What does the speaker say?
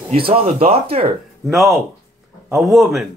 You saw the doctor? No, a woman.